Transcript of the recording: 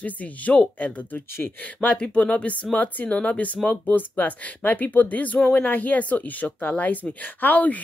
Yul Edochie. My people, not be smart, not be small boss glass. My people, this one when I hear so it shockalize me. How